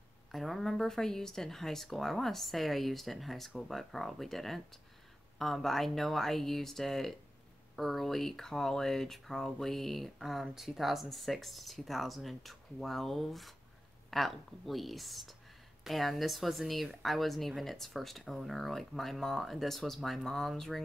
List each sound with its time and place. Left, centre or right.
0.3 s speech: centre